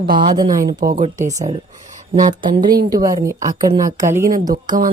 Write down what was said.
బాధను ఆయన పోగొట్టేశాడు. నా తండ్రి ఇంటి వారిని అక్కడ నాకు కలిగిన దుఃఖం.